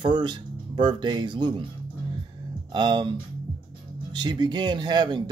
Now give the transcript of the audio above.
First birthdays Lou. She began having